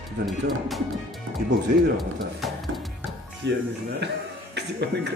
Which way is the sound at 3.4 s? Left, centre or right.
Right.